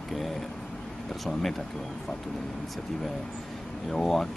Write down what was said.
Che personalmente anche ho fatto delle iniziative e ho anche